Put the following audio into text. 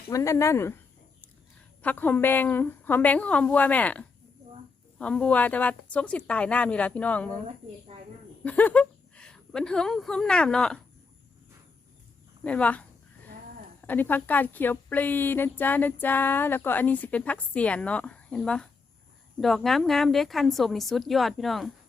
มันนั่นนั่น ผักหอมแบงหอมแบงหอมบัวแม่ หอมบัวแต่ว่าสงสิตายน้ำนี่ล่ะพี่น้องมึง มันหึมหึมน้ำเนาะ แม่นบ่ อันนี้ผักกาดเขียวปลีนะจ๊ะนะจ๊ะแล้วก็อันนี้สิเป็นผักเสียนเนาะเห็นบ่ ดอกงามงามๆเด้คันสมนี่สุดยอดพี่น้อง